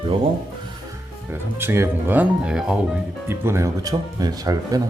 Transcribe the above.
네, 3층의 공간, 예, 아우, 이쁘네요. 그쵸? 예, 잘 빼놨.